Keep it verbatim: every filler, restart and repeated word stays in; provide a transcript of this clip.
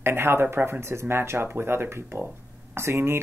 and how their preferences match up with other people. So you need